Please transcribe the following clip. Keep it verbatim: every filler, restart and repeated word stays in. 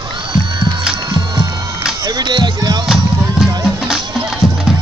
Every day I get out before you guys.